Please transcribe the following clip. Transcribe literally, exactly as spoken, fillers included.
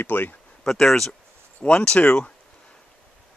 But there's one, two,